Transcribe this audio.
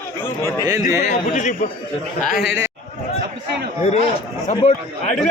ఏంది? మీరు సపోర్ట్.